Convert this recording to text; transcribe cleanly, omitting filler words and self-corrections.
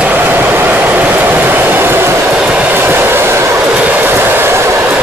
(no speech)